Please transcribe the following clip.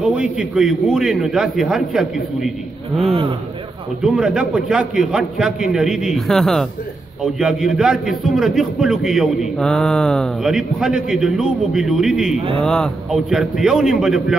وایي چې که یې ګورې نو داسې هر چا کې سوري دي، خو دومره ده په چا کې غټ چا کې نري دي، او جاګیردار چې څومره دي خپلو کې یو دي، غریب خلک یې د لوبو بلوري دي، او چرته یو نیم به د پلار.